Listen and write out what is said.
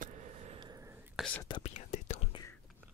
Que ça t'a bien détendu.